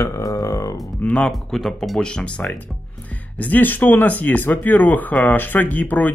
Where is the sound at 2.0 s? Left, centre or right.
Centre.